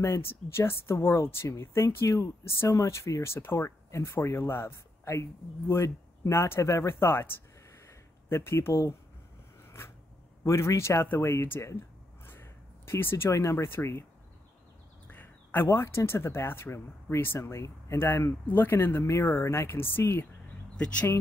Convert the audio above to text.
Meant just the world to me. Thank you so much for your support and for your love. I would not have ever thought that people would reach out the way you did. Piece of joy number 3. I walked into the bathroom recently and I'm looking in the mirror and I can see the change.